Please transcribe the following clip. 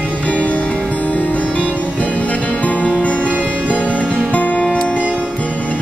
(no speech)